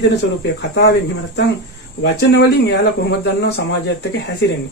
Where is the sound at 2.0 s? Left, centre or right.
Left.